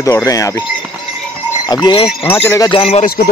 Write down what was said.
दौड़ रहे हैं यहाँ पे। अब ये कहाँ चलेगा जानवर, इसको।